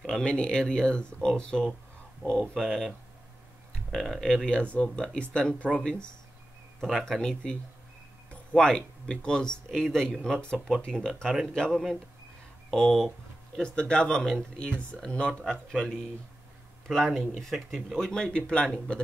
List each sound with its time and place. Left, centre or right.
0.0 s speech: centre
2.3 s speech: centre
3.9 s speech: centre
4.5 s speech: centre
11.7 s speech: centre
13.6 s speech: centre